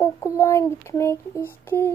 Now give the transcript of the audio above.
Okula gitmek istiyorum.